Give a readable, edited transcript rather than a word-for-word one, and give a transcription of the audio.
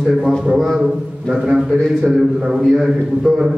Consejo ha aprobado la transferencia de la unidad ejecutora.